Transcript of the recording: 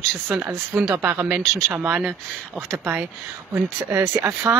Es sind alles wunderbare Menschen, Schamane auch dabei. Und sie erfahren.